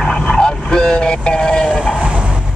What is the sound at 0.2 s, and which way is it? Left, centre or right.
Vehicle, centre.